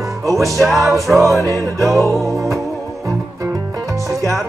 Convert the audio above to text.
I wish I was rolling in the dough. She's got